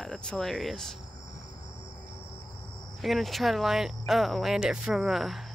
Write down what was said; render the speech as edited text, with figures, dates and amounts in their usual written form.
That's hilarious. I'm gonna try to land it from